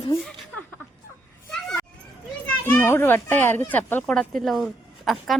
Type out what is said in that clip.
ನೋಡ್ರಿ, ಒಟ್ಟ ಯಾರಿಗೂ ಚಪ್ಪಲ್ ಕೊಡತ್ತಿಲ್ಲ ಅವ್ರು. ಅಕ್ಕ.